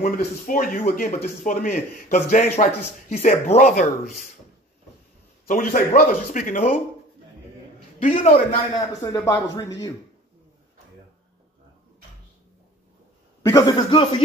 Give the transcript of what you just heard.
Women, this is for you again, but this is for the men. Because James writes this, he said brothers. So when you say brothers, you're speaking to who? Do you know that 99% of the Bible is written to you? Yeah. Because if it's good for you,